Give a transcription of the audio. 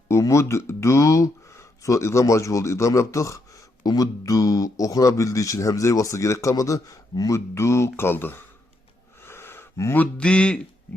Umuddu. Sonra idgam vacip oldu. İdgam yaptık. Umuddu okunabildiği için hemze-i vaslı gerek kalmadı. Muddu kaldı. Muddi.